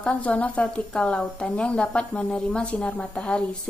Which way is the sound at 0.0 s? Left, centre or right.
Centre.